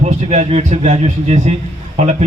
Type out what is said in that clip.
Post graduates graduation చేసి వాళ్ళ.